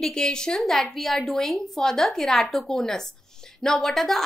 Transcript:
Indication that we are doing for the keratoconus. Now, what are the